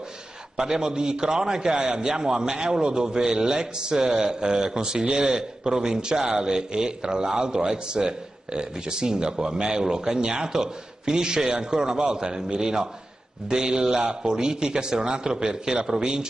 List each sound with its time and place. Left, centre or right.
0.6 s a man's voice: right